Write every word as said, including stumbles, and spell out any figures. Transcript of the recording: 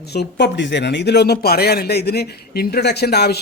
Super ഡിസൈനാണ്. ഇതിലൊന്നും പറയാനില്ല. ഇതിന് ഇൻട്രൊഡക്ഷന്റെ ആവശ്യം.